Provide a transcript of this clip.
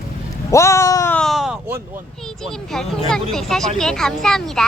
와! 원. 헤이지님 별풍선 140개 감사합니다.